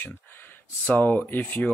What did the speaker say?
So if you